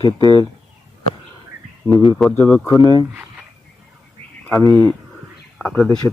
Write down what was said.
ক্ষেতের নিবিড় পর্যবেক্ষণে আমি আপনাদের সাথে।